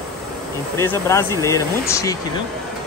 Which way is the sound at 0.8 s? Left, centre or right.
Centre.